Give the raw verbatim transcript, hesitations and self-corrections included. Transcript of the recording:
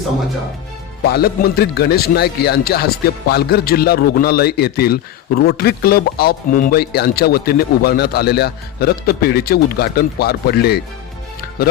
समाचार. पालकमंत्री गणेश नाईक यांच्या हस्ते पालघर जिल्हा रुग्णालय येथील rotary club of Mumbai यांच्या वतीने उभारण्यात आलेल्या रक्तपेढीचे उद्घाटन पार पडले.